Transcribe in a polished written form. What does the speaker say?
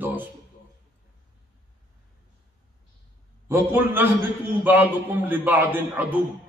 دۄہس منٛز۔ وَقُلْنَا اهْبِطُوا بَعْضُكُمْ لِبَعْضٍ عَدُوٌّ۔